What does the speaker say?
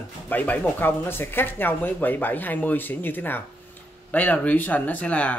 7710 nó sẽ khác nhau với 7720 sẽ như thế nào. Đây là resolution, nó sẽ là.